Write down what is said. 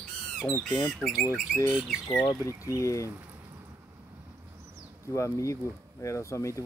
Com o tempo você descobre que o amigo era somente.